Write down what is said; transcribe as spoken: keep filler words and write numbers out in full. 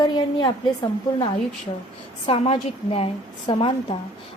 यांनी आपले संपूर्ण आयुष्य सामाजिक न्याय, समानता.